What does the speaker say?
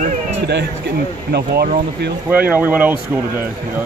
Today, it's getting enough water on the field? Well, you know, we went old school today. You know,